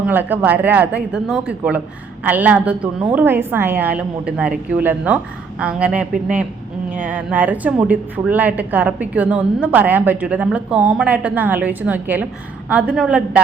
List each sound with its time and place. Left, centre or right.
0.0 s a woman's voice: centre